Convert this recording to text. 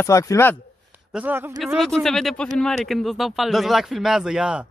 Să fac filmează. Dă să dacă filmează. Ia să văd cum se vede pe filmare când îți dau palme. Dă să dacă filmează, ia.